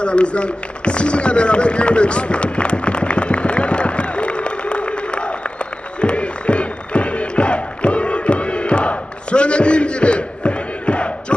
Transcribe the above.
Aranızdan sizinle beraber yürümek istiyorum. Söylediğim gibi.